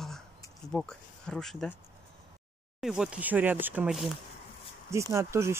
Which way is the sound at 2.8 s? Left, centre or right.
Centre.